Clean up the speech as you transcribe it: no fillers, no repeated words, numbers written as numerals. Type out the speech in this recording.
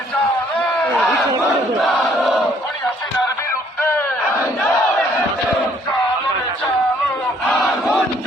খুনি হাসিনার বিরুদ্ধে। চালো রে চালো।